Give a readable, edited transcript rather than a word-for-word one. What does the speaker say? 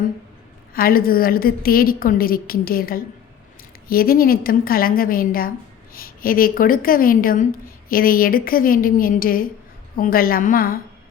அழுது அழுது தேடிக்கொண்டிருக்கின்றீர்கள். எதை நினைத்தும் கலங்க வேண்டாம். எதை கொடுக்க வேண்டும், எதை எடுக்க வேண்டும் என்று உங்கள் அம்மா.